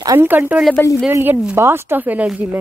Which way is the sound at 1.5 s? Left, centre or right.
Right.